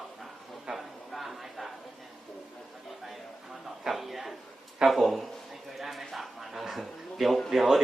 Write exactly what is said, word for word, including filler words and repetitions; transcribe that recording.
ครับ กล้าไม้สักเนี่ยพอดีไปมาสอง ครับ ปีแล้ว ครับผม ไม่เคยได้ไม้สักมาเลย เดี๋ยวเดี๋ยว